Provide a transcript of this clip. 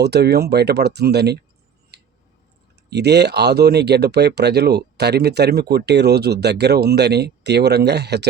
భౌతవ్యం బయటపడుతుందని, ఇదే ఆదోని గడ్డపై ప్రజలు తరిమి తరిమి కొట్టే రోజు దగ్గర ఉందని తీవ్రంగా.